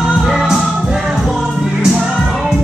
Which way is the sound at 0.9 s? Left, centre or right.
Centre.